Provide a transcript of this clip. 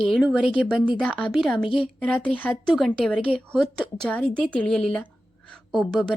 7:30ಗೆ ಬಂದಿದ್ದ ಅಭಿರಾಮಿಗೆ ರಾತ್ರಿ 10 ಗಂಟೆವರೆಗೆ ಹೊತ್ತು ಜಾರಿದ್ದೇ ತಿಳಿಯಲಿಲ್ಲ. ಒಬ್ಬೊಬ್ಬರ.